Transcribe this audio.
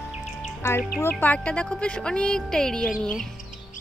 আর পুরো পার্কটা দেখো বেশ অনেকটা এরিয়া নিয়ে।